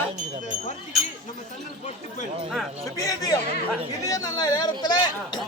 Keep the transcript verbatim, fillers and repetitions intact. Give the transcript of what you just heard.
இந்த குறைச்சிக்கு நம்ம சன்னல் போட்டு போயிடலாம். சுபியதியம் இதே நல்ல நேரத்துல.